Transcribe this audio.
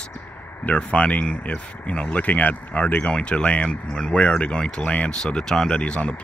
They're finding if, you know, looking at are they going to land and where are they going to land. So the time that he's on the